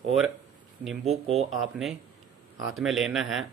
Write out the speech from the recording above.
और नींबू को आपने हाथ में लेना है।